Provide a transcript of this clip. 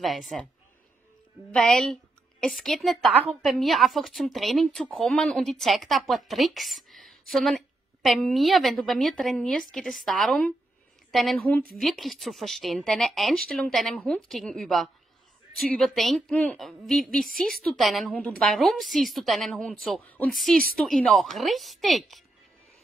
Weise. Weil es geht nicht darum, bei mir einfach zum Training zu kommen und ich zeige da ein paar Tricks, sondern bei mir, wenn du bei mir trainierst, geht es darum, deinen Hund wirklich zu verstehen, deine Einstellung deinem Hund gegenüber zu überdenken, wie siehst du deinen Hund und warum siehst du deinen Hund so und siehst du ihn auch richtig?